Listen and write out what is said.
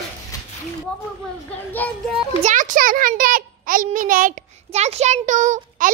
Jackson 100 eliminate, Jackson 2.